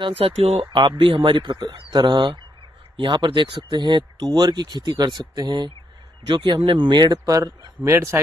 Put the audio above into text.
किसान साथियों, आप भी हमारी तरह यहाँ पर देख सकते हैं तुअर की खेती कर सकते हैं, जो कि हमने मेड़ साइड।